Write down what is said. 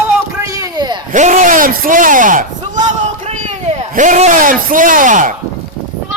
Україні! Героям слава! Слава Україні! Героям слава!